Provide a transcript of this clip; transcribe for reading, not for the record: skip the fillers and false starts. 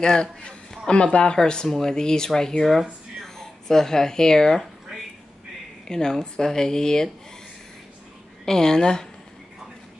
I'm gonna buy her some more of these right here for her hair, you know, for her head. And